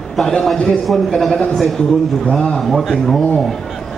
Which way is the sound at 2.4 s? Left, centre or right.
Centre.